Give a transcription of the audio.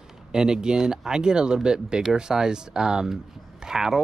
And again, I get a little bit bigger sized paddle.